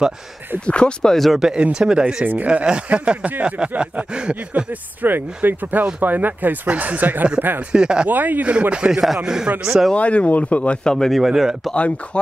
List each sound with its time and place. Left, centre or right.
0.7 s speech: left
1.1 s speech: centre
1.6 s speech: centre
2.2 s speech: right
5.0 s speech: right
7.7 s speech: centre
8.1 s speech: right
8.5 s speech: right
9.0 s speech: centre
9.9 s speech: left
11.1 s speech: centre
11.7 s speech: left